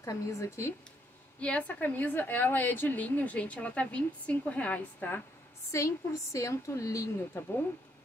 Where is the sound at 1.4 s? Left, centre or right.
Centre.